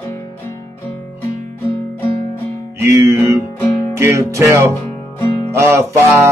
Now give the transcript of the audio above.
You can tell a